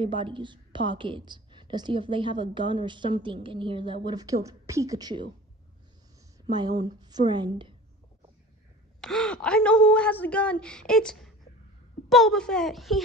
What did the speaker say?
Everybody's pockets to see if they have a gun or something in here that would have killed Pikachu, my own friend. I know who has the gun. It's Boba Fett. He